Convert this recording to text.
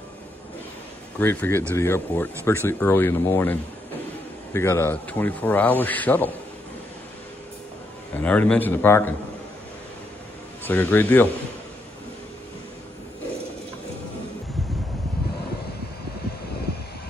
Great for getting to the airport, especially early in the morning. They got a 24-hour shuttle. And I already mentioned the parking. It's like a great deal.